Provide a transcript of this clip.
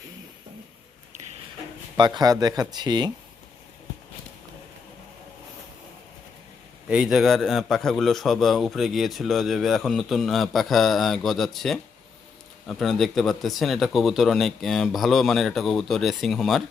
পাখা দেখাচ্ছি। এই জায়গার পাখাগুলো সব উপরে গিয়েছিল, যে এখন নতুন পাখা গজাচ্ছে, আপনারা দেখতে পাচ্ছেন। এটা কবুতর অনেক ভালো মানের একটা কবুতর, রেসিং হোমার।